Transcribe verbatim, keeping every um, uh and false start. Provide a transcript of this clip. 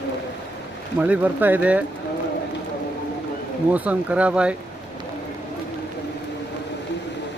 ಮಳೆ ಬರ್ತಾ ಇದೆ, मौसम खराब है.